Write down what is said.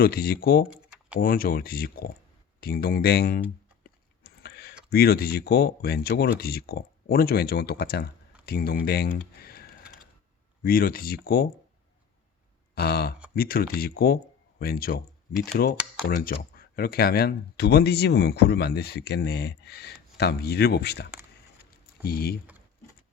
뒤집고 오른쪽으로 뒤집고 딩동댕. 위로 뒤집고 왼쪽으로 뒤집고 오른쪽 왼쪽은 똑같잖아. 딩동댕. 위로 뒤집고 밑으로 뒤집고 왼쪽, 밑으로 오른쪽. 이렇게 하면 두 번 뒤집으면 9를 만들 수 있겠네. 다음 2를 봅시다. 2.